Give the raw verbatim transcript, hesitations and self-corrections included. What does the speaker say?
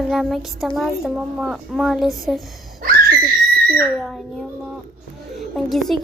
Evlenmek istemezdim ama maalesef çocuk istiyor yani ama ben gizli.